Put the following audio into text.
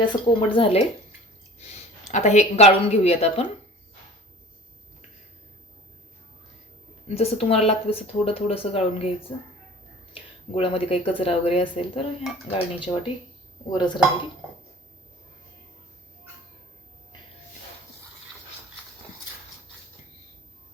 असं कोमट झालंय. आता हे गाळून घेऊयात आपण. जसं तुम्हाला लागतं तसं थोडं थोडंसं गाळून घ्यायचं. गुळामध्ये काही कचरा वगैरे असेल तर ह्या गाळणीच्या वाटी वरच राहील.